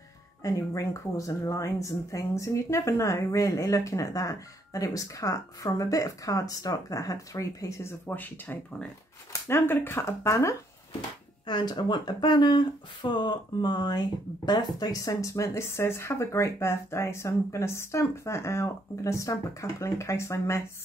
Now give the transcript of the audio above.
any wrinkles and lines and things. And you'd never know, really, looking at that, that it was cut from a bit of cardstock that had three pieces of washi tape on it. Now I'm going to cut a banner, and I want a banner for my birthday sentiment. This says, have a great birthday. So I'm going to stamp that out. I'm going to stamp a couple in case I mess.